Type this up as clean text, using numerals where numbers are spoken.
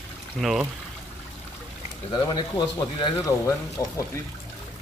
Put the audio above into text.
No. Is that when you cross 40, that is it or when or 40?